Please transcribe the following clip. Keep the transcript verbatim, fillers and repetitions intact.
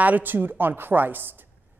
Attitude on Christ.